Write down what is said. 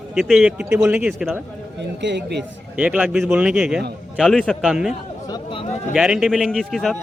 कितने, एक कितने बोलने की इसके दादा? इनके 1.20. 1,20,000 बोलने की है क्या? चालू ही सब काम में? सब काम में. गारंटी मिलेंगी इसकी सब?